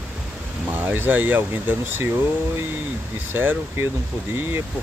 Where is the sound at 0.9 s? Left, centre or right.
Right.